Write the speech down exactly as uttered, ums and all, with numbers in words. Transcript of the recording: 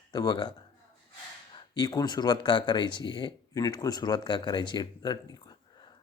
तर बघा, इकडून सुरुवात का करायची आहे, युनिटकडून सुरुवात का करायची आहे? तर.